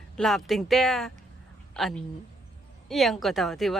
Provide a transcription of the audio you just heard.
ลาบตั้งแต่ อัน อิหยังก็เท่าที่ว่